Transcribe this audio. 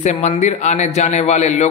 से मंदिर आने जाने वाले लोगों।